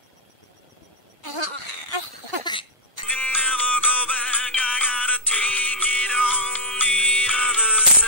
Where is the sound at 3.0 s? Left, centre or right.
Left.